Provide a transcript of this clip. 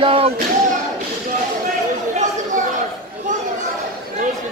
Low.